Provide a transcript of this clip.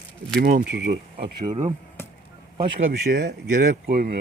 Limon tuzu atıyorum. Başka bir şeye gerek koymuyorum.